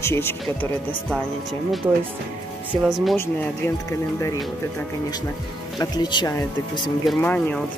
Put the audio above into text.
Чечки, которые достанете. Ну, то есть всевозможные адвент-календари. Вот это, конечно, отличает, допустим, Германию от